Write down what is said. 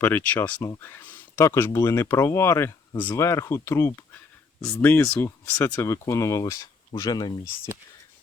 передчасного. Також були непровари, зверху труб, знизу, все це виконувалось вже на місці.